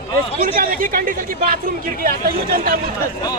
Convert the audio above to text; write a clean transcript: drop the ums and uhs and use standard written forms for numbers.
School का देखिए condition की बाथरूम गिर गया, तैयो जनता मूर्ख।